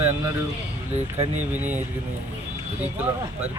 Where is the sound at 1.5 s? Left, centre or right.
Centre.